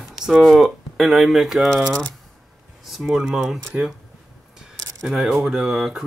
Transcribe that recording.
So, and I make a small mount here, and I order a